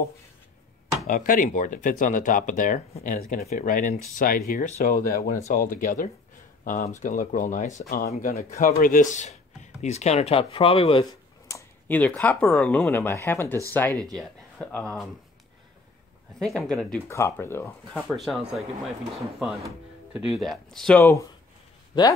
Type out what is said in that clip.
Cutting board that fits on the top of there, and it's going to fit right inside here so that when it's all together, it's going to look real nice. I'm going to cover these countertops probably with either copper or aluminum. I haven't decided yet. I think I'm going to do copper though. Copper sounds like it might be some fun to do that. So that's